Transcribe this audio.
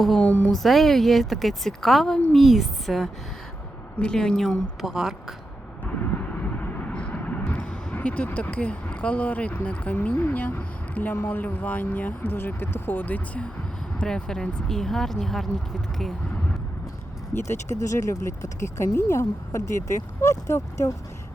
Музею є таке цікаве місце Міленіум Парк. І тут таке колоритне каміння для малювання дуже підходить референс. І гарні-гарні квітки. Діточки дуже люблять по таких камінням ходити. От топ-топ.